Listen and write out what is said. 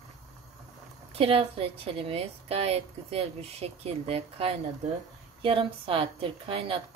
Kiraz reçelimiz gayet güzel bir şekilde kaynadı. Yarım saattir kaynattım.